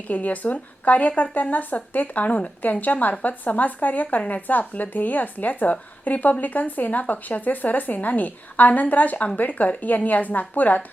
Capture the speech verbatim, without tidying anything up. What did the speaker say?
केली असून कार्यकर्त्यांना सत्तेत आणून त्यांच्यामार्फत समाजकार्य करण्याचं आपलं ध्येय असल्याचं रिपब्लिकन सेना पक्षाचे सरसेनानी आनंदराज आंबेडकर यांनी आज नागपुरात.